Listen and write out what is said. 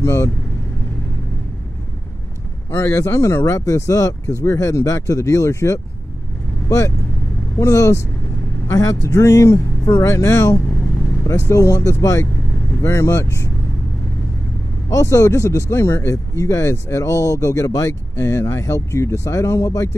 Mode. All right, guys, I'm going to wrap this up because we're heading back to the dealership. But one of those, I have to dream for right now, but I still want this bike very much. Also, just a disclaimer, if you guys at all go get a bike and I helped you decide on what bike to